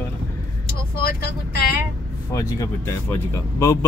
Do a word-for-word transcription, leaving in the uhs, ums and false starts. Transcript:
वो फौज का कुत्ता है। फौजी का कुत्ता है, फौजी का।